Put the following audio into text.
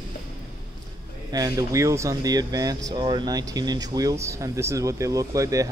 And the wheels on the Advance are 19-inch wheels, and this is what they look like. They